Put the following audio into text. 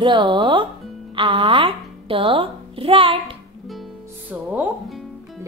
R, A, T, rat. So,